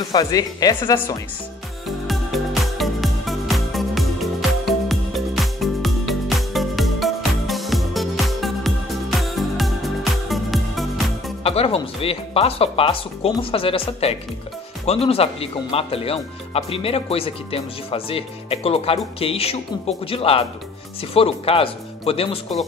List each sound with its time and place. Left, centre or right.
0.1 s speech: centre
2.0 s music: centre
11.4 s speech: left